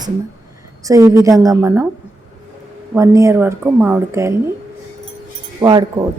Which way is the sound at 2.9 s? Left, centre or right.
Centre.